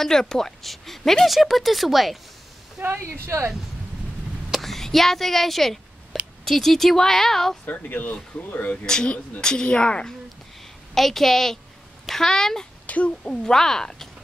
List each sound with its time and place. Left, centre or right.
0.0 s speech: centre
3.0 s speech: right
4.5 s a woman's voice: centre
7.6 s speech: left
8.8 s a woman's voice: centre
11.0 s a woman's voice: centre
12.8 s speech: left
13.5 s a woman's voice: centre